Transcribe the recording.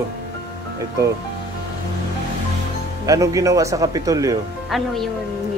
Ito. Anong ginawa sa Kapitolyo? Ano yun?